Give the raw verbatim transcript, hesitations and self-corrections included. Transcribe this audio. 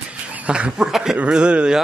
Right. Literally.